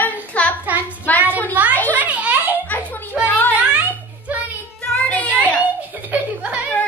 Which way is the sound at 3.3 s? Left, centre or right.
Left.